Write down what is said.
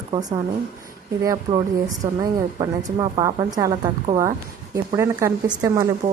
కోసమని ఇదే అప్లోడ్ చేస్తున్నా. ఇంక ఇప్పటి నుంచి మా పాపను చాలా తక్కువ, ఎప్పుడైనా కనిపిస్తే మళ్ళీ.